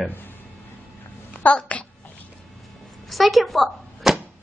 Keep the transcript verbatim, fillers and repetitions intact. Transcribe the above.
Okay. Second one.